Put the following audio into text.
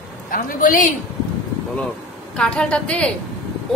আমি বলি, বলো। কাঁঠালটাতে।